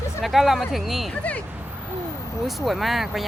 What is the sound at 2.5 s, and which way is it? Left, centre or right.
Speech, centre.